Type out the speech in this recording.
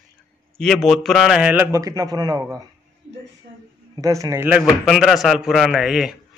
ये बहुत पुराना है, लगभग कितना पुराना होगा? 10 साल। 10 नहीं, लगभग 15 साल पुराना है ये।